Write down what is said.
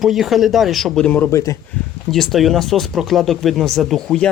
Поїхали далі, що будемо робити? Дістаю насос, прокладок видно за дохуя.